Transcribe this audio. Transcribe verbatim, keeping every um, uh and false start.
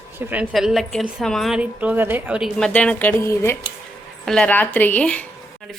Friends, ಎಲ್ಲ ಕೆಲಸ ಮಾಡಿಟ್ಟು ಹೋಗೋದೆ. ಅವ್ರಿಗೆ ಮಧ್ಯಾಹ್ನಕ್ಕೆ ಅಡುಗೆ ಇದೆ ಅಲ್ಲ, ರಾತ್ರಿಗೆ. ನೋಡಿ.